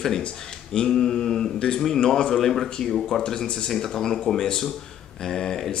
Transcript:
Diferentes. Em 2009 eu lembro que o Core 360 estava no começo, eles